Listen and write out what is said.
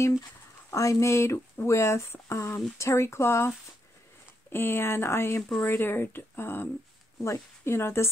I made with Terrycloth, and I embroidered like, you know, this